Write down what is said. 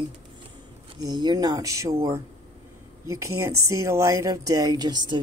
Yeah, you're not sure. You can't see the light of day just of